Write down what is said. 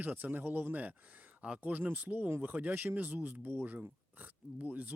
Це не головне, а кожним словом, виходящим із уст Божим, з